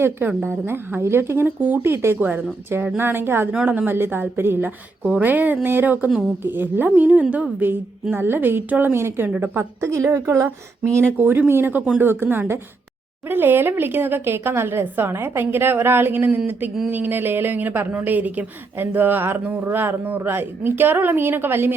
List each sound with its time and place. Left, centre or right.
0.0 s speech: right
3.5 s a woman's voice: centre